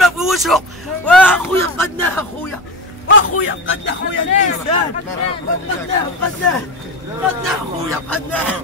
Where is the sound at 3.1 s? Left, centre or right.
Left.